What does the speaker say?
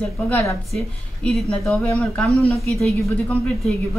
પગાર આપશે એ રીતના. તો હવે અમારું કામનું નક્કી થઈ ગયું, બધું કમ્પ્લીટ થઈ ગયું.